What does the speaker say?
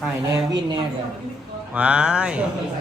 ไห้แน่วิ่นแน่กัน ว้าย